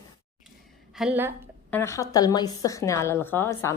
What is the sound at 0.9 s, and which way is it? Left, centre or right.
Speech, centre.